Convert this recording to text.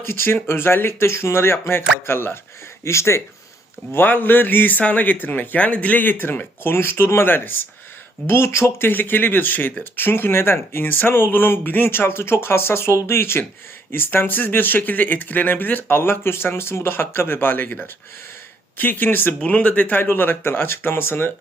İçin özellikle şunları yapmaya kalkarlar. İşte varlığı lisana getirmek, yani dile getirmek, konuşturma deriz. Bu çok tehlikeli bir şeydir. Çünkü neden? İnsanoğlunun bilinçaltı çok hassas olduğu için istemsiz bir şekilde etkilenebilir. Allah göstermesin, bu da hakka vebale girer. Ki ikincisi, bunun da detaylı olaraktan açıklamasını